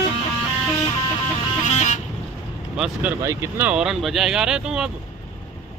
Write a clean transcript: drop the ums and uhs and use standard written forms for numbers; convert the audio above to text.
बस कर भाई, कितना हॉर्न बजाएगा रे तू अब।